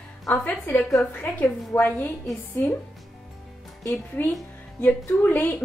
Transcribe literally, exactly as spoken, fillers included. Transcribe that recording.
En fait, c'est le coffret que vous voyez ici. Et puis, il y a tous les